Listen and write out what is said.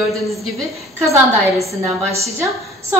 Gördüğünüz gibi kazan dairesinden başlayacağım.